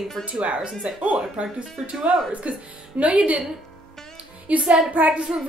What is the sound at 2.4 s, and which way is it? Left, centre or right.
Speech, right.